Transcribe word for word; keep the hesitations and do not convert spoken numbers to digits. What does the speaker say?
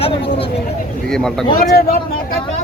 এদিকে মালটা কত?